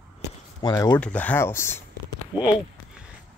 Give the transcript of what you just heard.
When I ordered the house. Whoa.